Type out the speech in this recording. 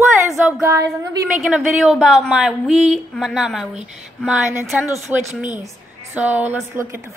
What is up, guys? I'm gonna be making a video about my Wii, not my Wii, my Nintendo Switch Miis. So let's look at the